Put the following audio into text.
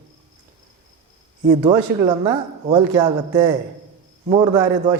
ಈ ದೋಷಗಳನ್ನು ಹೋಲಿಕೆ ಆಗುತ್ತೆ. ಮೂರು ದಾರಿ ದೋಷ.